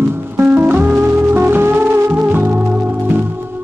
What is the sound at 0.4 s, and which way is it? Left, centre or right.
Music, right.